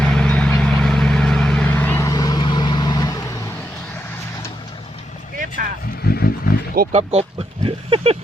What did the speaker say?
เก็บค่ะ กบครับกบ